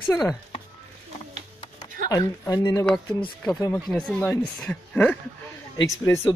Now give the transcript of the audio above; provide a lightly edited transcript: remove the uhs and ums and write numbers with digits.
Baksana. Annene baktığımız kafe makinesinin aynısı. Espresso.